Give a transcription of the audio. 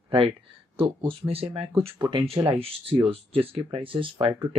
Right. तो उसमें से मैं कुछ पोटेंशियल ICOs जिसके प्राइसेस 5 to